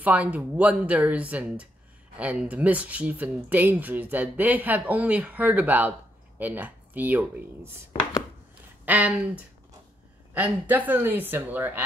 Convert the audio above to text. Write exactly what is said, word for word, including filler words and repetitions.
Find wonders and and mischief and dangers that they have only heard about in theories. And and definitely similar.